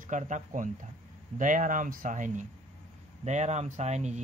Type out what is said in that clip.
खोजकर्ता कौन था? दयाराम साहनी। दयाराम साहनी जी।